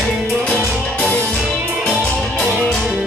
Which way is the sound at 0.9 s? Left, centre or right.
Left.